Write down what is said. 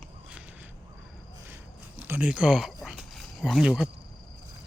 ตอนนี้ก็ หวังอยู่ครับ